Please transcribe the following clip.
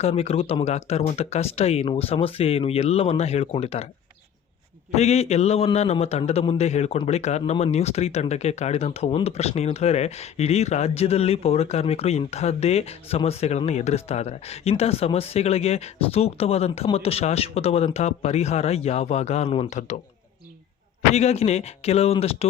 ಕಾರ್ಮಿಕರು ತಮಗಾಗ್ತಾ ಇರುವಂಥ ಕಷ್ಟ ಏನು, ಸಮಸ್ಯೆ ಏನು ಎಲ್ಲವನ್ನ ಹೇಳ್ಕೊಂಡಿದ್ದಾರೆ. ಹೀಗೆ ಎಲ್ಲವನ್ನ ನಮ್ಮ ತಂಡದ ಮುಂದೆ ಹೇಳ್ಕೊಂಡ ಬಳಿಕ ನಮ್ಮ ನ್ಯೂಸ್ 3 ತಂಡಕ್ಕೆ ಕಾಡಿದಂಥ ಒಂದು ಪ್ರಶ್ನೆ ಏನು ಅಂತ ಹೇಳಿದ್ರೆ, ಇಡೀ ರಾಜ್ಯದಲ್ಲಿ ಪೌರಕಾರ್ಮಿಕರು ಇಂತಹದ್ದೇ ಸಮಸ್ಯೆಗಳನ್ನು ಎದುರಿಸ್ತಾ ಇದ್ದಾರೆ. ಇಂತಹ ಸಮಸ್ಯೆಗಳಿಗೆ ಸೂಕ್ತವಾದಂಥ ಮತ್ತು ಶಾಶ್ವತವಾದಂಥ ಪರಿಹಾರ ಯಾವಾಗ ಅನ್ನುವಂಥದ್ದು. ಹೀಗಾಗಿನೇ ಕೆಲವೊಂದಷ್ಟು.